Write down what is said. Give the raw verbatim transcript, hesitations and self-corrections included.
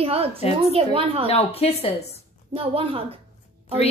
Hugs. You only get one hug. No, kisses. No, one hug. Three.